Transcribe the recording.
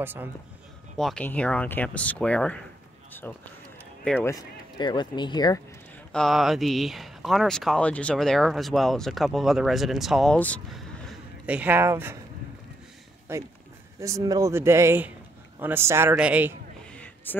Course, I'm walking here on Campus Square, so bear with me here. The Honors College is over there, as well as a couple of other residence halls. They have, like, this is the middle of the day on a Saturday. It's